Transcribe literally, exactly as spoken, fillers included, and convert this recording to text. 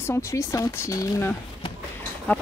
soixante-huit centimes.